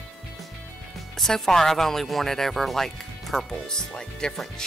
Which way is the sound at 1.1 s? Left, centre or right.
Centre.